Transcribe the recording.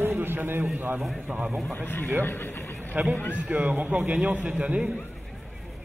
De Chanay auparavant par Ressinger. Très bon puisque encore gagnant cette année.